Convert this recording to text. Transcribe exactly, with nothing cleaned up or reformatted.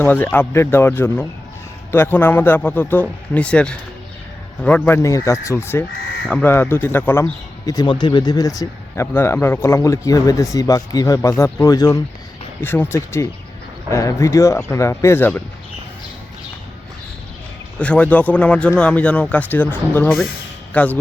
মাঝে আপডেট দেওয়ার জন্য। তো এখন আমাদের আপাতত নিচের রড বাইন্ডিংয়ের কাজ চলছে। আমরা দুই তিনটা কলাম ইতিমধ্যে বেঁধে ফেলেছি। আপনার আমরা কলামগুলো কীভাবে বেঁধেছি বা কীভাবে বাঁধার প্রয়োজন, এই সমস্ত একটি ভিডিও আপনারা পেয়ে যাবেন। তো সবাই দোয়া করবেন আমার জন্য, আমি যেন কাজটি যেন সুন্দরভাবে কাজগুলো।